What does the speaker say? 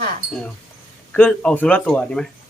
เออ คือเอาสุละตัวนี่ไหม